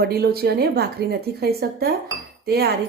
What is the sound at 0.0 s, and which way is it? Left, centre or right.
A woman's voice, right.